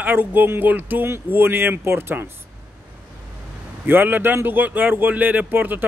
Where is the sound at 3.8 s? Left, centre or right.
Right.